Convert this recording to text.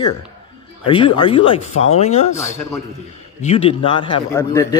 Here. Are you like following us? No, I just had lunch with you. You did not have.